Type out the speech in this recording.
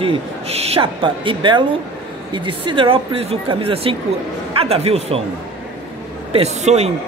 De Chapa e Belo. E de Siderópolis, o camisa 5, Adavilson. Pensou em